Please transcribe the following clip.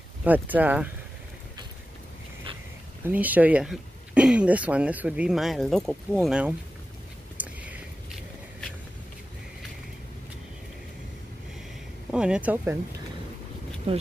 But let me show you this one. This would be my local pool now. Oh, and it's open. There's